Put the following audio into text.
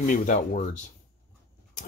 Me without words.